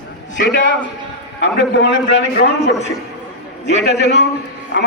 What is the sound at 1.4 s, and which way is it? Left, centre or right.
A man's voice, left.